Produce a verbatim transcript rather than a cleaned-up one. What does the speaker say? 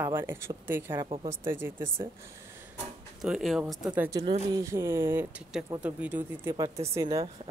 আবার এক সপ্তাহে খারাপ অবস্থায় যেতেছে। তো এই অবস্থা, তার জন্য আমি ঠিকঠাক মতো ভিডিও দিতে পারতেছি না।